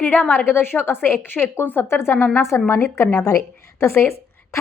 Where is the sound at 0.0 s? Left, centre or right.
Left.